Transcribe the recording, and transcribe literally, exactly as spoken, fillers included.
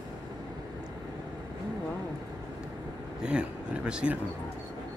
Oh, wow. Damn, I never seen it before.